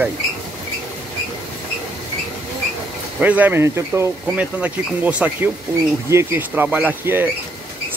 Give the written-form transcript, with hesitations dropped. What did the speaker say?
Aí. Pois é, minha gente, eu tô comentando aqui com o moço aqui, o dia que eles trabalham aqui é